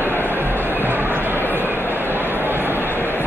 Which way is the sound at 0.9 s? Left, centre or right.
Right.